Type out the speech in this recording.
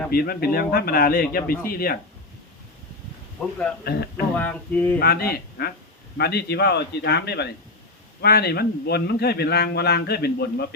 ผิดมันเป็นเรื่องธรรมดาเลขอย่าไปซีเรียส ผมก็ระวังที่ บาดนี้ฮะบาดนี้ที่ว่าสิถามนี่บัดนี้ ว่านี่มันบนมันเคยเป็นลางบ่ลางเคยเป็นบนบ่